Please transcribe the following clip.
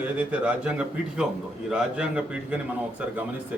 ఏదైతే రాజ్యాంగ పీఠిక ఉందో, ఈ రాజ్యాంగ పీఠికని మనం ఒకసారి గమనిస్తే.